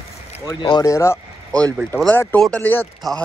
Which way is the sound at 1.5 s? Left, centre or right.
Centre.